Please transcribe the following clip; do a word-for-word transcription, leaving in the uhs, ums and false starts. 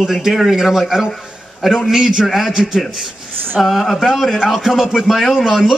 And daring, and I'm like, I don't, I don't need your adjectives uh, about it. I'll come up with my own while I'm looking.